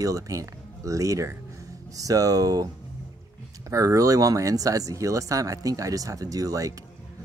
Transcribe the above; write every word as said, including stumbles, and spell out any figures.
the pain later. So if I really want my insides to heal this time, I think I just have to do like